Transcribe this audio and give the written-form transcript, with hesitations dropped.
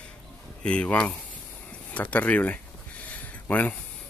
Y wow, está terrible. Bueno.